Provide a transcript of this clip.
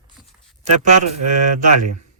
Тепер далі.